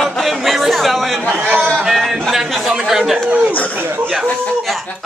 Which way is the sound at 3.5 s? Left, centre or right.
Left.